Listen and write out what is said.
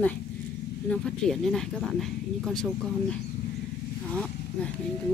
Này, nó đang phát triển đây này các bạn này, những con sâu con này. Đó, này.